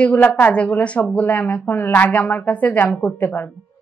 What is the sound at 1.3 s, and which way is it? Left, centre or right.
A woman's voice, left.